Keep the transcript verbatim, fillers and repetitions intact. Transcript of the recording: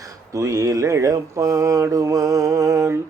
துயிலெழப்பாடுவான்.